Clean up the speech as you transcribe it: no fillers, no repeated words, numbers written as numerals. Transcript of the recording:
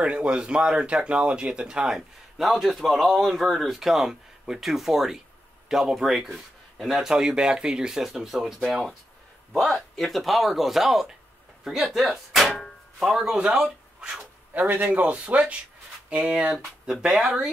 And it was modern technology at the time. Now just about all inverters come with 240 double breakers. And that's how you backfeed your system so it's balanced. But if the power goes out, forget this. Power goes out, everything goes switch, and the battery